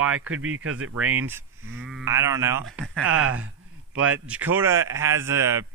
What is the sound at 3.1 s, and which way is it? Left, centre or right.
A man's voice, right.